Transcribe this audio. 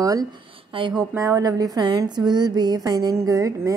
All. I hope my all lovely friends will be fine and good. मैं